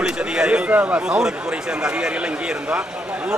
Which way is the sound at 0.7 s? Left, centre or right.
Right.